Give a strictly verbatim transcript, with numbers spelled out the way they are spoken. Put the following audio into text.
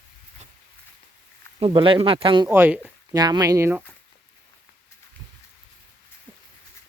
มันบ่ไหลมาทางอ้อยหญ้าไม้นี่เนาะ